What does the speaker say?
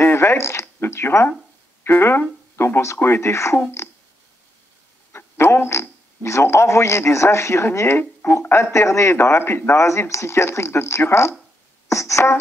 L'évêque de Turin que Don Bosco était fou. Donc, ils ont envoyé des infirmiers pour interner dans l'asile psychiatrique de Turin Saint